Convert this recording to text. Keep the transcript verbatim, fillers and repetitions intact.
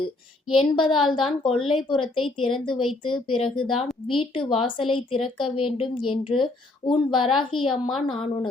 என்பதால் தான் கொல்லைப்புறத்தை திறந்து வைத்து பிறகுதான் வீட்டு வாசலை திறக்க வேண்டும் என்று உன் வராகி அம்மா நான் உனக்கு.